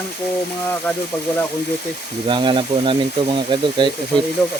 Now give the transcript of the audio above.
Ko mga kadol pag wala akong duty. Libangan na po namin to mga kadol kahit kasi Dito sa ilog.